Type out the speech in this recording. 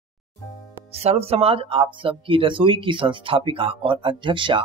सर्व समाज आप सबकी रसोई की संस्थापिका और अध्यक्षा।